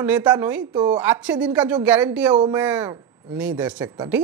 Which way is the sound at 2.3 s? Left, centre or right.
Centre.